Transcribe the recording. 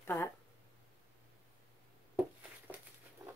But.